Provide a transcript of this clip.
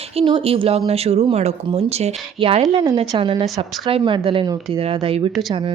ಇನ್ನು ಈ ವ್ಲಾಗ್ನ ಶುರು ಮಾಡೋಕ್ಕೂ ಮುಂಚೆ ಯಾರೆಲ್ಲ ನನ್ನ ಚಾನಲ್ನ ಸಬ್ಸ್ಕ್ರೈಬ್ ಮಾಡ್ದಲೇ ನೋಡ್ತಿದ್ದೀರಾ, ದಯವಿಟ್ಟು ಚಾನಲ್.